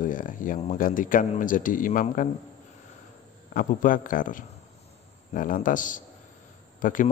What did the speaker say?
Ya, yang menggantikan menjadi imam kan Abu Bakar. Nah, lantas bagaimana?